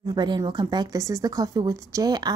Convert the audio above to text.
Everybody, and welcome back. This is the Coffee with Jay.